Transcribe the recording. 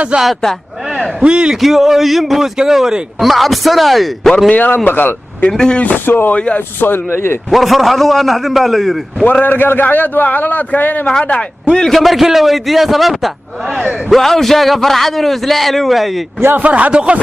Socota wiilkii ooyin buu iskaga wareegay. Ma cabsanaaye? War miyaanad maqal indhihii isu soo ooyaa isu soo ilmeeye? War farxadu waa naxdin baa la yidhi. War reer Gaalkacyood waa calal adkaayene, maxaa dhacay? Wiilka markii la weydiiye sababta, wuxuu sheegay farxad inuu isla celin waayey. Yaa farxadu qof.